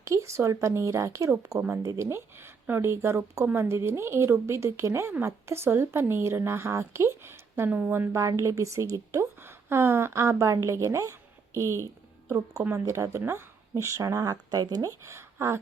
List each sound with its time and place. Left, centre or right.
0.0 s speech: right
1.6 s speech: right